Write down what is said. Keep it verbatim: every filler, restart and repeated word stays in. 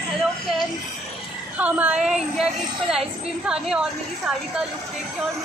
Hello friends, हम आए हैं इंडिया गेट पर आइसक्रीम खाने और मेरी साड़ी का लुक देखिए और।